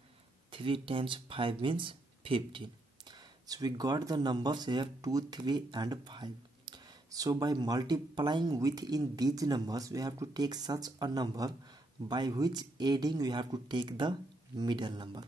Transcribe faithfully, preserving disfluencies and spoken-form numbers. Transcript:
three times five means fifteen. So we got the numbers here two, three and five. So by multiplying within these numbers, we have to take such a number by which adding we have to take the middle number.